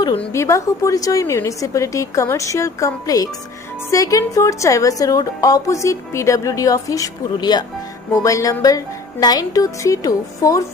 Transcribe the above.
করুন Bibaha Parichoy municipality commercial complex, second floor, Chaibasa road, opposite PWD office, Purulia. Mobile number 92324।